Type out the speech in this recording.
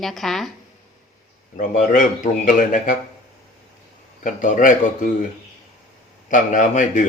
นะคะ เรามาเริ่มปรุงกันเลยนะครับ ขั้นตอนแรกก็คือ ตั้งน้ำให้เดือด